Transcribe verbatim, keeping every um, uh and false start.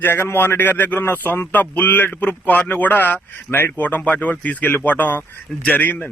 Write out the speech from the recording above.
జగన్మోహన్ రెడ్డి గారి దగ్గర ఉన్న సొంత bullet proof car ని కూడా నైట్ కూటమి పార్టీ వాళ్ళు తీసుకెళ్లిపోవటం జరిగిందండి.